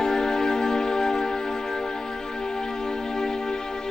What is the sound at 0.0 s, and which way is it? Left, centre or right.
Music, left.